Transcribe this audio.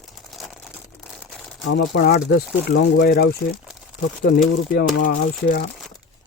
આમાં પણ 8-10 ફૂટ long wire આવશે. ફક્ત 90 રૂપિયામાં આવશે આ.